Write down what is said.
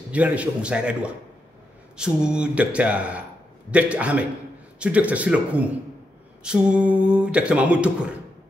Jiran Shehu Musa Yar'adua, su Dr. Dr. Ahmed, su Dr. Sula Kumu, su Dr. Mahmud Tukur.